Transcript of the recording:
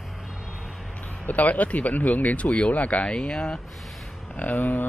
Toyota Vios thì vẫn hướng đến chủ yếu là cái